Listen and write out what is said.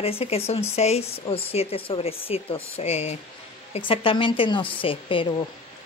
Parece que son 6 o 7 sobrecitos. Exactamente no sé, pero.